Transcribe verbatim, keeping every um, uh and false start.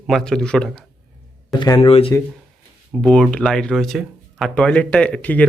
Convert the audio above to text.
মাত্র দুশো টাকা। ফ্যান রয়েছে, বোর্ড লাইট রয়েছে। আর টয়লেটটা ঠিক এর।